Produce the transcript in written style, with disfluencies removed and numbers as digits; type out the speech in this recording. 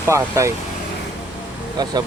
पाहताय अशा.